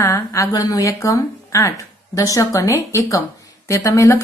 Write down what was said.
આગળનું એકમ 8, દશક અને એકમ, તે તમે લખી.